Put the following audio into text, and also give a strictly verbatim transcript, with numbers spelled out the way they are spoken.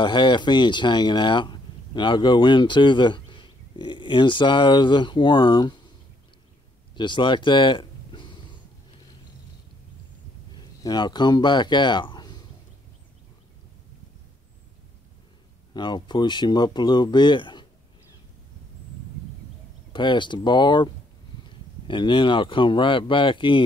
A half inch hanging out, and I'll go into the inside of the worm just like that, and I'll come back out. I'll push him up a little bit past the barb, and then I'll come right back in.